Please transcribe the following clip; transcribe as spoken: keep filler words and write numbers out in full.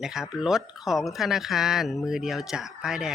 นะครับรถของธนาคารมือเดียวจากป้ายแดง